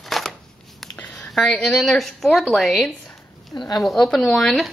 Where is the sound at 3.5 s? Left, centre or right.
Left.